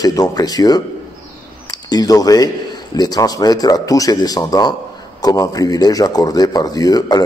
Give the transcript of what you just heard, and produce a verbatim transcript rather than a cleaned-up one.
Ces dons précieux, il devait les transmettre à tous ses descendants comme un privilège accordé par Dieu à la